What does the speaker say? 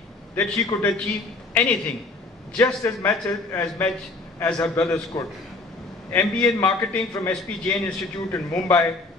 That she could achieve anything just as much as her brothers could. MBA in Marketing from SP Jain Institute in Mumbai.